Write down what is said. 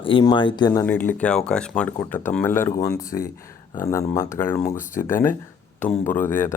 ಈ ಮಾಹಿತಿಯನ್ನು ನೀಡಲಿಕ್ಕೆ ಅವಕಾಶ ಮಾಡಿಕೊಟ್ಟ ತಮ್ಮೆಲ್ಲರಿಗೂ ವಂದಿಸಿ ನನ್ನ ಮಾತುಗಳನ್ನ ಮುಗಿಸ್ತಿದ್ದೇನೆ. ತುಂಬ ಹೃದಯದ.